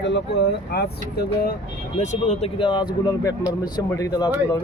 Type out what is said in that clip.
त्याला आज त्याचं नशीबच होतं की त्याला आज गुलाल भेटणार, म्हणजे 100% त्याला आज गुलाल.